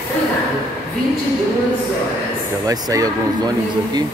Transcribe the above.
Horário, 22 horas. Já vai sair alguns ônibus aqui.